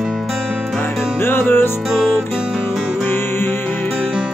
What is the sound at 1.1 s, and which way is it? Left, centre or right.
Music, left.